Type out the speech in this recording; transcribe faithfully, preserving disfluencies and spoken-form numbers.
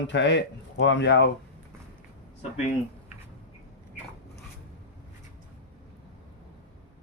ใช้ความยาว สปริง